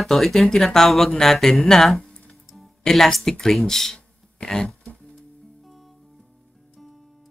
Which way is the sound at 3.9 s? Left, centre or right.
Centre.